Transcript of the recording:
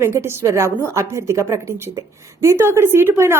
వెంకటేశ్వరరావును అభ్యర్థిగా ప్రకటించింది. దీంతో అక్కడ సీటుపైన